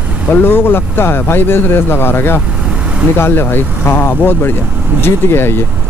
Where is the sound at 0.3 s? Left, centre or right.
Left.